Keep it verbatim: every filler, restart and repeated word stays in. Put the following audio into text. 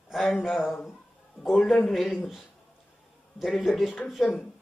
And uh, golden railings. There is a description.